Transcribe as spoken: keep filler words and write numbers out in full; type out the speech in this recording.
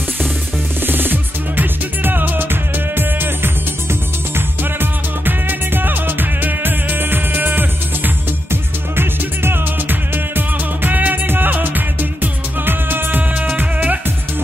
हुस्न इश्क की राहों में, अरे राहों में निगाहों में, हुस्न इश्क की राहों में, राहों में निगाहों में दिन डूबा।